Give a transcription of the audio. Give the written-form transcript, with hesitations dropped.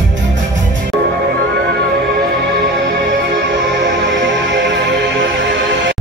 (no speech)